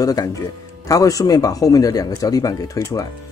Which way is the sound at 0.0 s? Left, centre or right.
Left.